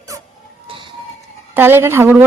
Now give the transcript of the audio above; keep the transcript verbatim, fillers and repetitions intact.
তাহলে এটা ঠাকুর।